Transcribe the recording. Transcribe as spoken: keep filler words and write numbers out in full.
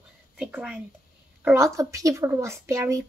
Fragrant. A lot of people was very.